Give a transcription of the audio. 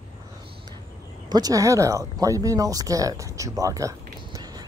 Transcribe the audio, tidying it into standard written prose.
Put your head out. Why are you being all scared, Chewbacca?